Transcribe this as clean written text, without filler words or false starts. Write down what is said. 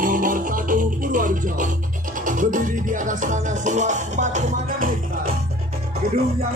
Nomor 1 Purworejo. Berdiri di atas tanah seluas 4,6 hektar. Gedung yang